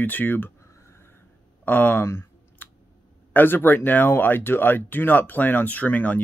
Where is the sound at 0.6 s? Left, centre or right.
Left.